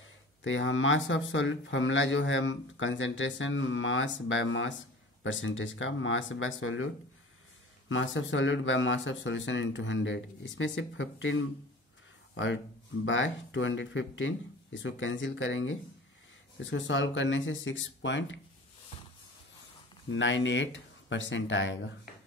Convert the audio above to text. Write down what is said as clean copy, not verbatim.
तो यहाँ mass of solute formula जो है concentration mass by mass percentage का, mass by solute, mass of solute by mass of solution into 100। इसमें से 15 और बाय 215 इसको कैंसिल करेंगे, इसको सॉल्व करने से 6.98% आएगा।